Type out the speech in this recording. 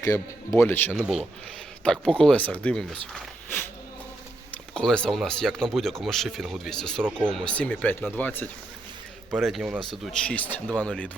Боляче не було. Так, по колесах дивимось. Колеса у нас, як на будь-якому шифінгу 240-му, 7,5 на 20. Передні у нас ідуть 6, 2 0.